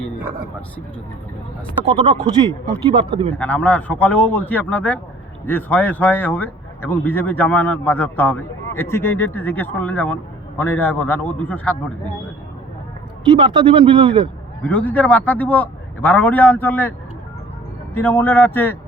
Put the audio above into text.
নিতে পারছি বিরোধী দলের কাছ থেকে। কতটা খুশি এবং কি বার্তা দিবেন? কারণ আমরা সকালেও বলছি আপনাদের যে 6-6 হবে এবং বিজেপি জামানত বাজেয়াপ্ত হবে। এসসি ক্যান্ডিডেট জিজ্ঞেস করলেন যেমন ফণী রায় প্রধান, ও 207 ভোটে দিবে। কি বার্তা দিবেন বিরোধীদের? বিরোধীদের বার্তা দিব, বারোগড়িয়া অঞ্চলে তৃণমূলের আছে।